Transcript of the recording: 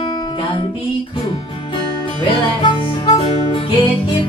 I gotta be cool, relax, get hip.